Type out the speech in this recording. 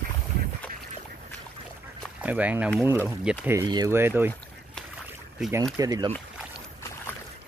Mấy bạn nào muốn lụm hột vịt thì về quê tôi dẫn cho đi lụm.